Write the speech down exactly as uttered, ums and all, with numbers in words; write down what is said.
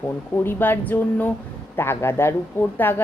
করিবার জন্য তাগাদার উপর তাগাদা।